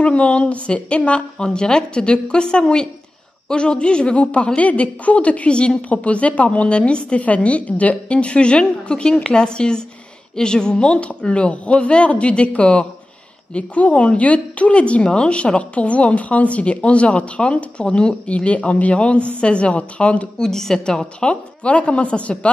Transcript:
Tout le monde, c'est Emma en direct de Koh Samui. Aujourd'hui, je vais vous parler des cours de cuisine proposés par mon amie Stéphanie de Infusion Cooking Classes et je vous montre le revers du décor. Les cours ont lieu tous les dimanches. Alors pour vous en France, il est 11h30, pour nous, il est environ 16h30 ou 17h30. Voilà comment ça se passe.